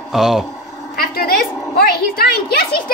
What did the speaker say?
Oh. After this, all right, he's dying. Yes, he's